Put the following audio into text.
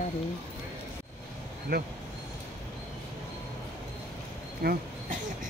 Hello.